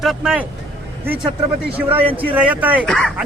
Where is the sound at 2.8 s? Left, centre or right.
Centre.